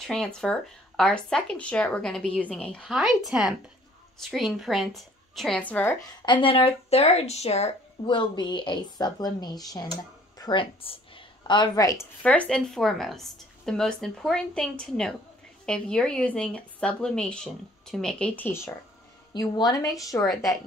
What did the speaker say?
Transfer. Our second shirt, we're going to be using a high temp screen print transfer. And then our third shirt will be a sublimation print. All right, first and foremost, the most important thing to note, if you're using sublimation to make a t-shirt, you want to make sure that